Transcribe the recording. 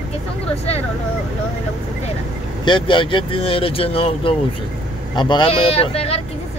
Que son groseros los de la bucetera. ¿Qué tiene derecho en los autobuses? A pagar A pagar 15.